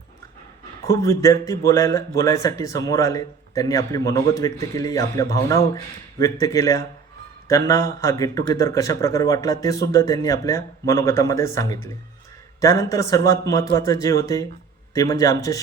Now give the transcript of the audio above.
खूप विद्यार्थी बोलायसाठी समोर आले. त्यांनी आपली मनोगत व्यक्त केली, आपल्या भावना व्यक्त केल्या. त्यांना हा गेट टुगेदर कशाप्रकारे वाटला ते सुद्धा त्यांनी आपल्या मनोगतामध्ये सांगितले. त्यानंतर सर्वात महत्त्वाचं जे होते ते म्हणजे आमचे.